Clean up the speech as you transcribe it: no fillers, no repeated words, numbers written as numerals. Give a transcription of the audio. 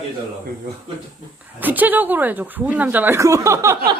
해달라고. 구체적으로 해줘. 좋은 남자 말고.